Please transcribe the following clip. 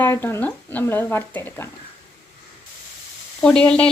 ആയിട്ടൊന്ന് നമ്മൾ വറുത്തെടുക്കണം. പൊടികളുടെ.